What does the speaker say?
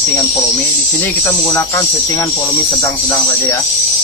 Settingan volume. Di sini kita menggunakan settingan volume sedang-sedang saja ya.